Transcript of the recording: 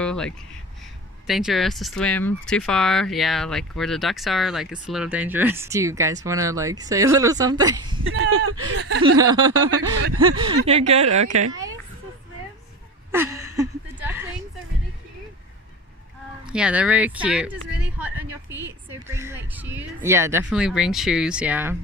Like, dangerous to swim too far. Yeah, like where the ducks are, like it's a little dangerous. Do you guys want to like say a little something? No. No. You're good? Okay. Nice to swim. The ducklings are really cute. Yeah, they're very cute. The sand is really hot on your feet, so bring like shoes. Yeah, definitely bring shoes, yeah.